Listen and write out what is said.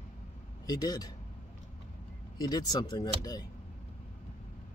He did. He did something that day.